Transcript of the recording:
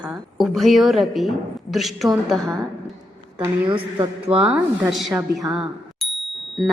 ఉభయోరపి దృష్టోంతః తనయోస్తత్వాదర్శభిః.